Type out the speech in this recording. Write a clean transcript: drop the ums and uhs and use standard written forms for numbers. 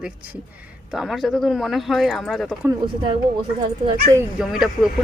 দেখছি। তো আমার যতদূর মনে হয় আমরা যতক্ষণ বসে থাকবো, বসে থাকতে থাকতে এই জমিটা পুরোপুরি।